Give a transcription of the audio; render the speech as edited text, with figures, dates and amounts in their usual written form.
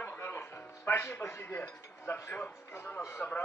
Спасибо тебе за все, что ты нас собрал.